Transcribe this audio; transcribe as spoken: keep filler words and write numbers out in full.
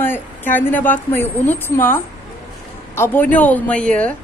Kendine bakmayı unutma. Abone olmayı,